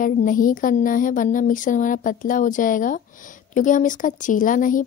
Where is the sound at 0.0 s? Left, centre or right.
Left.